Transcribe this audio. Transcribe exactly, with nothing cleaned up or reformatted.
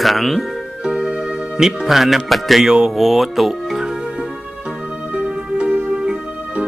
ขัง นิพพานปัจจโยโหตุ